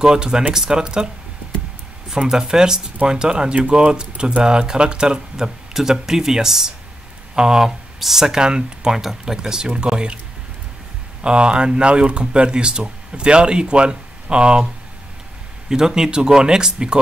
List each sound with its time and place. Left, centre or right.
0.0 s speech: centre
2.2 s speech: centre
11.2 s speech: right
15.7 s speech: centre